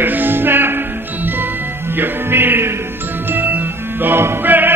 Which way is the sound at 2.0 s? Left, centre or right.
Right.